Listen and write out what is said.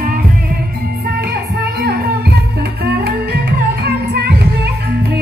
Sayuk-sayuk rukun bebarengan ro kancane.